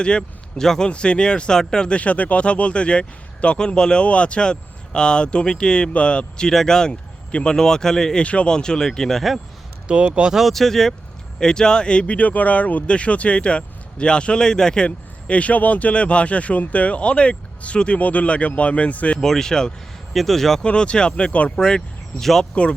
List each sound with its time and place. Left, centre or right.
0.0 s speech: centre
2.0 s speech: left; by 8.2 s centre
8.2 s speech: left; by 9.4 s centre
9.8 s speech: centre
10.4 s speech: centre; by 19.2 s left
19.2 s speech: centre
20.7 s speech: centre
21.5 s speech: centre